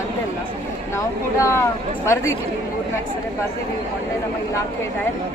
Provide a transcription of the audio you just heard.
ಬಂದಿಲ್ಲ. ನಾವು ಕೂಡ ಬರೆದಿದ್ದೀವಿ, ಮೂರ್ನಾಲ್ಕು ಸರಿ ಬರೆದಿದ್ದೀವಿ. ಮೊನ್ನೆ ನಮ್ಮ ಇಲಾಖೆ ಡೈರೆಕ್ಟರ್.